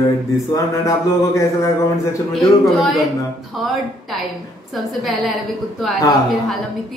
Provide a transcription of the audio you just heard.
This one and आप लोगों को कैसा लगा कमेंट सेक्शन में जरूर कमेंट करना। थर्ड टाइम, सबसे पहले अरबिक कुत्तो आया था, फिर हालामिति।